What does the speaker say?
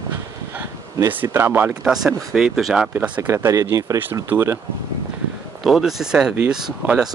Nesse trabalho que está sendo feito já pela Secretaria de Infraestrutura. Todo esse serviço, olha só.